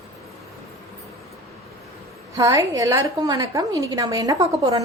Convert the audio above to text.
Hi எல்லாருக்கும் வணக்கம். இன்னைக்கு நம்ம என்ன பார்க்க போறோம்?